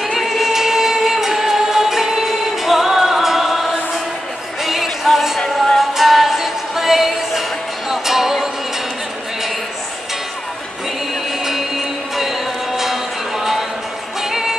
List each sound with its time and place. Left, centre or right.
0.0 s singing: centre
4.6 s music: centre
12.2 s music: centre